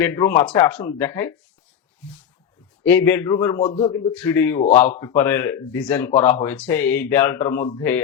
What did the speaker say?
Bedroom আছে, আসুন দেখাই। এই বেডরুমের মধ্যেও কিন্তু 3D ওয়ালপেপারের ডিজাইন করা হয়েছে। এই দেয়ালটার মধ্যে।